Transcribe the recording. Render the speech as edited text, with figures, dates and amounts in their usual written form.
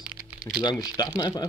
Ich würde sagen, wir starten einfach.